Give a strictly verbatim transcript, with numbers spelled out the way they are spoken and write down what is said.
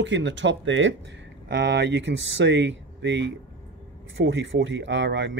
Look in the top there, uh, you can see the forty forty R O.